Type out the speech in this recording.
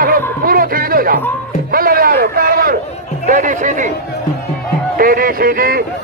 پورو ٿي ويندو ڇا؟ مل ويهاريو پهلوان ٽيڏي سيڌي، ٽيڏي سيڌي.